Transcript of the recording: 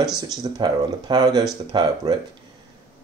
Motor switches the power on, the power goes to the power brick.